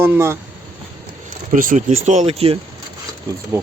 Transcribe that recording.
Присутні столики. Тут збоку.